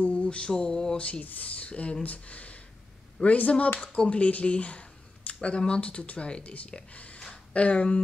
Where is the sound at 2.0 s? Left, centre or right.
Left.